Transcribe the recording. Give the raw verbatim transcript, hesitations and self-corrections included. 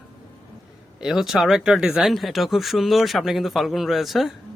এ হচ্ছে আরো একটা ডিজাইন, এটা খুব সুন্দর, সামনে কিন্তু ফাল্গুন রয়েছে।